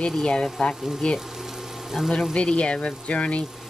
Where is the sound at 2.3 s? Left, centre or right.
Left.